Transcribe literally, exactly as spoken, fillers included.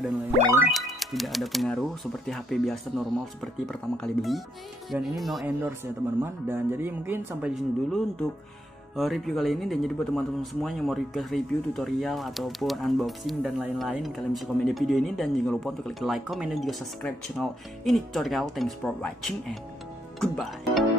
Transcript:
Dan lain-lain, tidak ada pengaruh seperti H P biasa normal seperti pertama kali beli. Dan ini no endorse ya teman-teman. Dan jadi mungkin sampai di sini dulu untuk uh, review kali ini. Dan jadi buat teman-teman semua yang mau request review, tutorial ataupun unboxing dan lain-lain, kalian bisa komen di video ini. Dan jangan lupa untuk klik like, comment, dan juga subscribe channel ini tutorial. Thanks for watching and goodbye.